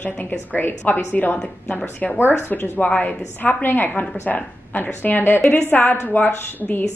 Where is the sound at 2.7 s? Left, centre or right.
Left.